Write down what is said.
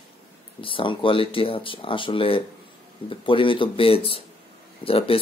Sound quality আসলে পরিমিত base, যারা বেজ।